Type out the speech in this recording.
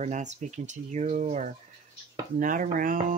Not speaking to you or not around.